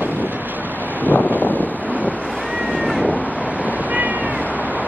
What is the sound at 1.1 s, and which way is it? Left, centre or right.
Wind noise, left.